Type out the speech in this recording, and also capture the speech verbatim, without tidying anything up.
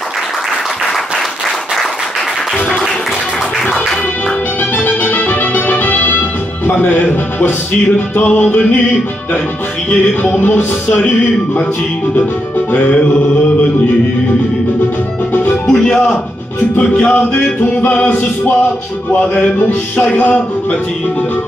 Ma mère, voici le temps venu d'aller prier pour mon salut. Mathilde est revenue. Bounia, tu peux garder ton vin ce soir, je boirai mon chagrin. Mathilde.